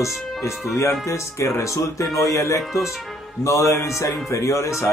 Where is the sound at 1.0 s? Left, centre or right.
Left.